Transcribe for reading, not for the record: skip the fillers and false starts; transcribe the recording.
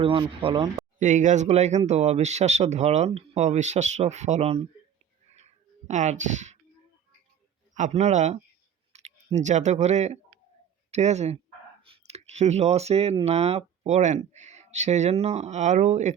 পরিমাণ ফলন। এই গাছগুলাই কিন্তু অবিশ্বাস্য ধরন, অবিশ্বাস্য ফলন। আর আপনারা যাতে করে, ঠিক আছে, লসে না পড়েন, সেই জন্য আরও।